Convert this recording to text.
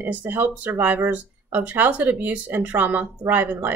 Is to help survivors of childhood abuse and trauma thrive in life.